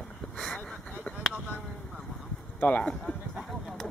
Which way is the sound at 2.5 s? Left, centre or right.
Left.